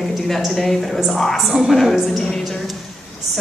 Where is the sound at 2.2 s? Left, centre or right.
Centre.